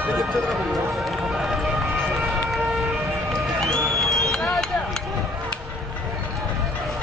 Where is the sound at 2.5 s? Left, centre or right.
Centre.